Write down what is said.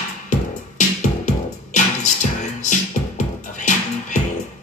In these times of hate and pain.